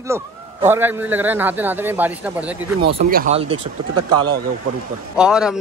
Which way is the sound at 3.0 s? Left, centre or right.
Right.